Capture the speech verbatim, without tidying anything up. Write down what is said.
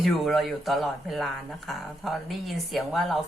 ดูเราอยู่ตลอดเวลานะคะพอได้ยินเสียงว่าเรา